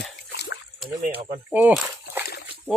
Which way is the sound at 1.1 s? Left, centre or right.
Right.